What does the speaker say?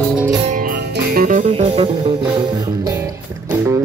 (no speech)